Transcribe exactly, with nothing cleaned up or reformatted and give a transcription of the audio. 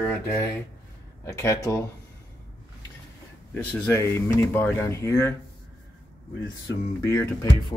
A day, a kettle. This is a mini bar down here with some beer to pay for.